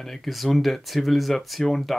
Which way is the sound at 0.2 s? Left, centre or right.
Centre.